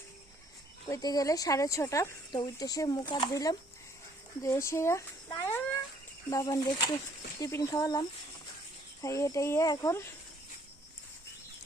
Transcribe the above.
কইতে গেলে 6:30। তো উঠে সে মুখ হাত ধুলাম, ধুয়ে সেরা বাবান একটু টিফিন খাওয়ালাম, খাইয়ে টাইয়ে এখন।